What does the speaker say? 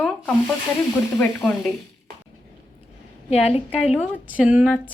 Compulsory గుర్తుపెట్టుకోండి. యాలక్కాయలు చిన్న.